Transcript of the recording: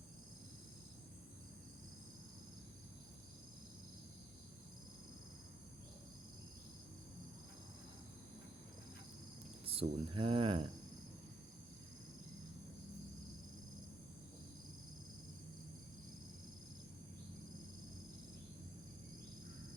05